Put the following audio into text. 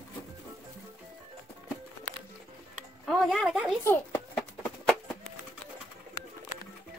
Oh yeah, like that, Lise.